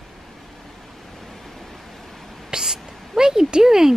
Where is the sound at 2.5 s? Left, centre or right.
Centre.